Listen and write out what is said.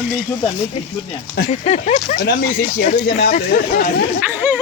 มีชุดแบบนี้กี่ชุดเนี่ย อันนั้นมีสีเขียวด้วยใช่ไหมครับหรืออะไร?